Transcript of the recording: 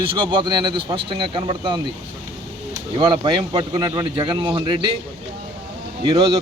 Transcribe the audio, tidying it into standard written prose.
తీసుకోబోతున్నాయి అనేది స్పష్టంగా కనబడుతూ ఉంది. ఇవాళ భయం పట్టుకున్నటువంటి జగన్మోహన్ రెడ్డి ఈరోజు.